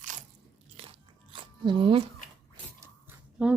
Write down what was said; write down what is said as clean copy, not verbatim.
นี่